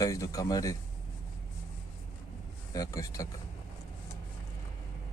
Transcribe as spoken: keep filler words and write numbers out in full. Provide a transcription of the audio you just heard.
Do kamery. Jakoś tak.